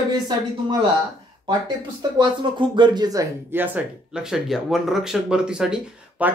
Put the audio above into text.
साठी तुम्हाला पाठ्यपुस्तक वाचणं खूप गरजेचं आहे. यासाठी लक्षात घ्या, वनरक्षक भरतीसाठी.